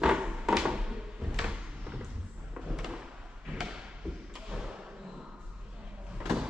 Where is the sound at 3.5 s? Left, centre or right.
Centre.